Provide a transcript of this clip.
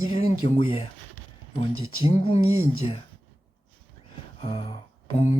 이런 경우에 이제 진궁이 이제.